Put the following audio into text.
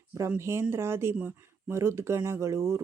ಬ್ರಹ್ಮೇಂದ್ರಾದಿ ಮರುದ್ಗಣಗಳು.